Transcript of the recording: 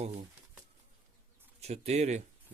4.